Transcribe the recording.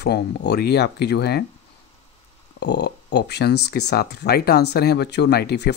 From. और ये आपकी जो है ऑप्शंस के साथ राइट आंसर है बच्चों। 95th।